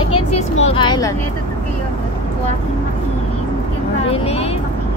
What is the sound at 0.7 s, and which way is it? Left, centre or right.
Speech, centre.